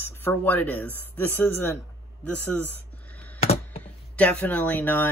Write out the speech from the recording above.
For what it is. This is definitely not.